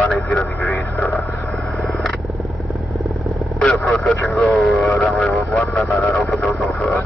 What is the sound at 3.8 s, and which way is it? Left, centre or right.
Speech, centre.